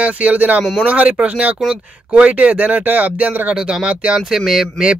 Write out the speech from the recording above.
සියලු දෙනාම මොන හරි ප්‍රශ්නයක් වුණොත් කුවයිටයේ දැනට අභ්‍යන්තර කටයුතු අමාත්‍යාංශයේ මේ